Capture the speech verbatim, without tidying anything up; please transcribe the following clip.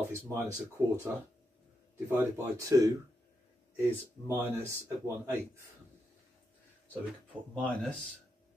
Is minus a quarter, divided by two is minus a one eighth. So we could put minus.